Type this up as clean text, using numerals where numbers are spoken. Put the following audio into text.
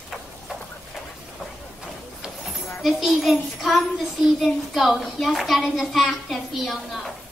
The seasons come, the seasons go. Yes, that is a fact, as we all know.